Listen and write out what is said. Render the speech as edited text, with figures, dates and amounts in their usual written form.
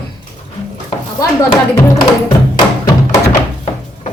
আবার দরজা আগের দিনের মতো লেগে গেছে।